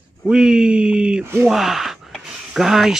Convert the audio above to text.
Wih, wah, guys.